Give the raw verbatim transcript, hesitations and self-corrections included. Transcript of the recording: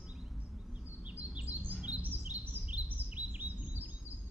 (no speech)